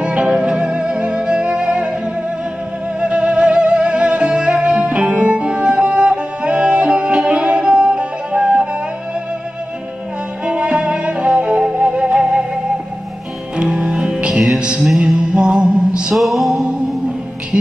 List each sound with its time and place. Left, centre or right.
0.0 s music: right
3.0 s music: right
10.4 s music: right
13.6 s music: right
16.2 s music: centre